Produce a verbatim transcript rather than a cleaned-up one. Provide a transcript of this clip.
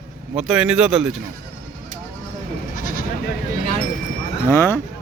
మొత్తం ఎన్ని జతలు తెచ్చినావు? ఆ?